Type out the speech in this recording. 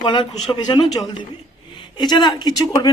কলার খোসা ভেজানো জল দেবে। এছাড়া আর কিছু করবে।